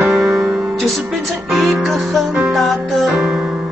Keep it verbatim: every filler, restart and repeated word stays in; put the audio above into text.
就是变成一个很大的。